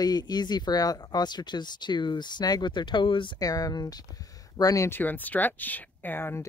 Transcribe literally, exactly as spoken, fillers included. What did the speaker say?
Easy for ostriches to snag with their toes and run into and stretch, and